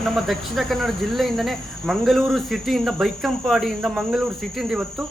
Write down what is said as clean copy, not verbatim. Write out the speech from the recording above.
ನಮ್ಮ ದಕ್ಷಿಣ ಕನ್ನಡ ಜಿಲ್ಲೆಯಿಂದನೇ ಮಂಗಳೂರು ಸಿಟಿಯಿಂದ, ಬೈಕಂಪಾಡಿಯಿಂದ ಮಂಗಳೂರು ಸಿಟಿಯಿಂದ ಇವತ್ತು.